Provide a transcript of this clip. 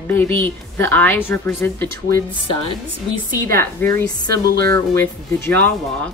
Maybe the eyes represent the twin suns. We see that very similar with the Jawa.